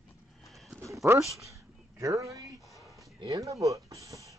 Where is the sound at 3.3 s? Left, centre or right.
Right.